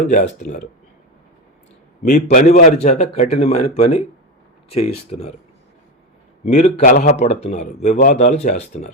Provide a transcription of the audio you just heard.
చేస్తున్నారు. మీ పని వారి చేత కఠినమైన పని చేయిస్తున్నారు. మీరు కలహపడుతున్నారు, వివాదాలు చేస్తున్నారు.